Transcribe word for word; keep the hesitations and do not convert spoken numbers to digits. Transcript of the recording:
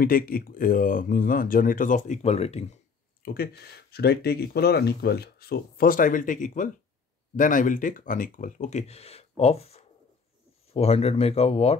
Me take uh, means uh, generators of equal rating. Okay, should I take equal or unequal? So first I will take equal, then I will take unequal. Okay, of four hundred megawatt.